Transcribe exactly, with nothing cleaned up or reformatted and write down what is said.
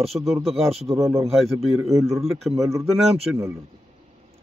Garşy durdy, garşy duranlaryň haýsy biri öldürildi, kim öldürdi, näme üçin öldürdi?